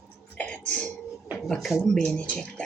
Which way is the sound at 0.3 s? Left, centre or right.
Centre.